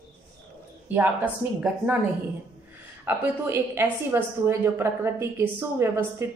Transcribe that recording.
यह आकस्मिक घटना नहीं है, अपितु एक ऐसी वस्तु है जो प्रकृति के सुव्यवस्थित।